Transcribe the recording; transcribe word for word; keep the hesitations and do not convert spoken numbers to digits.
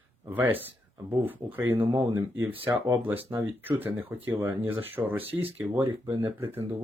Весь був україномовним і вся область навіть чути не хотіла ні за що російське, ворог би не претендував.